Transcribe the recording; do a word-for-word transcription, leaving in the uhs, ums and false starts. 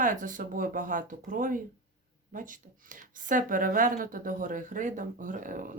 За собою багато крові. Бачите? Все перевернуто догори гридом. Гр- е,